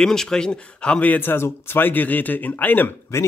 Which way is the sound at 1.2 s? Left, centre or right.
Left.